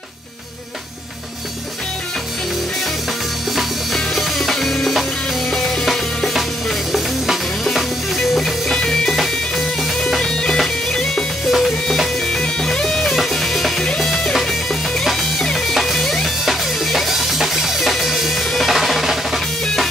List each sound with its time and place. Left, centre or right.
3.5 s music: centre
11.4 s music: centre
12.3 s music: centre
16.4 s drum kit: centre
19.6 s music: centre